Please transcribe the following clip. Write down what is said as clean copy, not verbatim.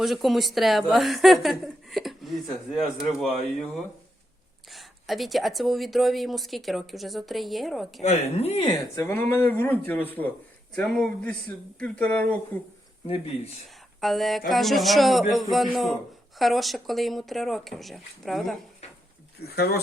Може, комусь треба. Да, кстати, дивіться, я зриваю його. А Віті, а це у відрові йому скільки років? Вже зо 3 є роки? А, ні, це воно в мене в ґрунті росло. Це, мов, десь 1,5 року, не більше. Так воно Але кажуть, що гарно, швидко воно пішло. хороше, коли йому 3 роки вже, правда? Ну, хороше.